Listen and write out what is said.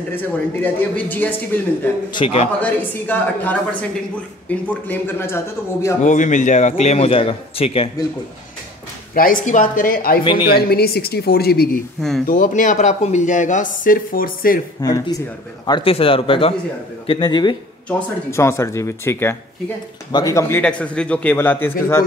से वारंटी रहती है, with GST bill मिलता है। ठीक है। आप अगर इसी का 18% इनपुट क्लेम करना चाहते हो तो वो भी वो भी मिल जाएगा, क्लेम हो जाएगा। ठीक है, बिल्कुल। प्राइस की बात करें iPhone 12 mini 64 GB की, तो अपने यहाँ पर आपको मिल जाएगा सिर्फ और सिर्फ 38,000 रुपए का। 38,000 रुपए का। 38,000 रुपए का। कितने जीबी? 64 GB। 64 GB, ठीक है। ठीक है। बाकी कंप्लीट एक्सेसरीज जो केबल आती है इसके साथ।